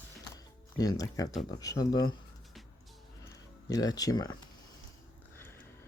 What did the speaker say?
Jedna karta do przodu. I lecimy.